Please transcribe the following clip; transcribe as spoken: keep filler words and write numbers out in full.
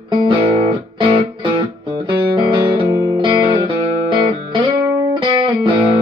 (no speech)